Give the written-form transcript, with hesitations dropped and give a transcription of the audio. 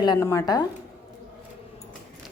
అన్నమాట.